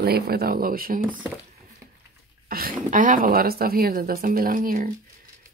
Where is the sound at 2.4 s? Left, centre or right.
Right.